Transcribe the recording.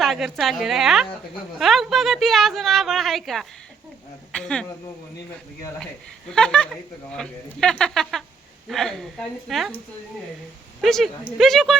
सागर चाललेला आहे हा. हा, बघा ती अजून आबाळ आहे का? आता परत परत नको, निम्यातनं गेला आहे. कुठं गेला, इथं का माघारी? हा? पिशी पिशी कोण?